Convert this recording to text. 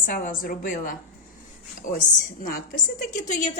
Зробила ось надписи. Такі то є.